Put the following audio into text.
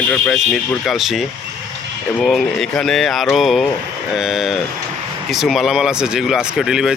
Enterprise Mirpur Kalshi. এবং এখানে আরও কিছু মালামাল আছে যেগুলো আজকে ডেলিভারি।